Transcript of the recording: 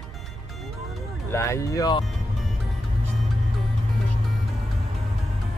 Lah iya.